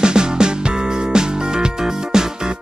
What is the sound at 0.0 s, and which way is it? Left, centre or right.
Music, right.